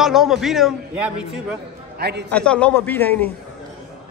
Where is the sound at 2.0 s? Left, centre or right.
Right.